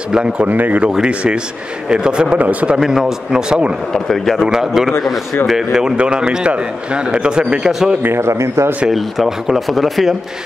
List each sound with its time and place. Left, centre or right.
0.1 s speech: centre
0.5 s speech: right
0.8 s a man's voice: centre
2.3 s speech: right
2.8 s a man's voice: centre
3.9 s a man's voice: centre
4.4 s a man's voice: centre
8.2 s speech: right
8.9 s speech: centre